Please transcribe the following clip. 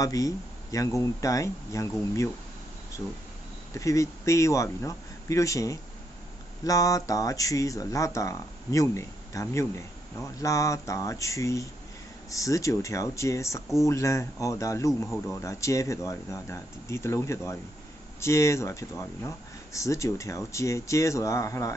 ပြီရန်ကုန်တိုင်းရန်ကုန်မြို့ဆိုတဖြည်းဖြည်းသေးသွားပြီနော်။ပြီးလို့ရှိရင်လာတာချွီဆိုလာတာမြို့နယ်ဒါမြို့နယ်နော်လာတာချွီ19条街19လမ်းအော်ဒါလူမဟုတ်တော့ဒါကျဲဖြစ်သွားပြီဒါဒီတလုံးဖြစ်သွားပြီကျဲဆိုတာဖြစ်သွားပြီနော်19条街ကျဲဆိုတာဟာလာ။